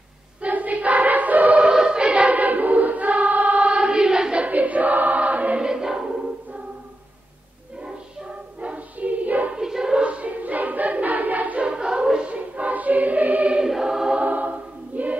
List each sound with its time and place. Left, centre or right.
0.4 s choir: right
1.6 s choir: centre; by 3.7 s right
3.7 s choir: centre
4.5 s choir: right
5.6 s choir: centre
8.5 s a sound: right
9.5 s a sound: centre
10.0 s choir: right
11.6 s choir: centre
12.4 s choir: right
13.6 s choir: centre
14.2 s choir: right